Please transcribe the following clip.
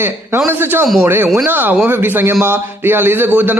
2016 model Winner R150 ဆိုင်ကယ်မှာ149.